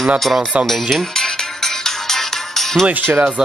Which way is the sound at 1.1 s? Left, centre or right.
Centre.